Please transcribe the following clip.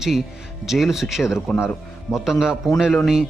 Jail శిక్ష ఎదుర్కొన్నారు. మొత్తంగా పూణేలోని